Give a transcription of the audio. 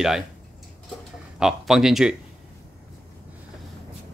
来，好，放进去。